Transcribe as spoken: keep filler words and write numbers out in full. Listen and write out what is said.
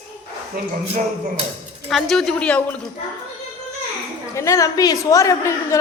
கஞ்சி ஊற்றி குடியா உங்களுக்கு. என்ன தம்பி, சோறு எப்படி இருக்குன்னு சொல்ல.